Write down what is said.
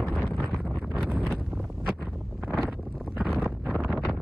(no speech)